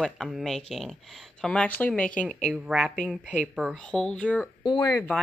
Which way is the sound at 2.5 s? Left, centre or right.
Centre.